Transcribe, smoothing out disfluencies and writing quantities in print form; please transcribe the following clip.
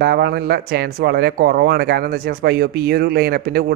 ഉണ്ടാവാനുള്ള ചാൻസ് വളരെ കുറവാണ്. കാരണം എന്താ വെച്ചാൽ സ്പൈ OP ഈ ഒരു ലൈനപ്പിന്റെ കൂടെ.